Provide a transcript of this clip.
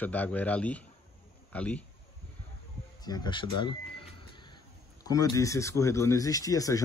D'água era ali, ali tinha a caixa d'água. Como eu disse, esse corredor não existia, essa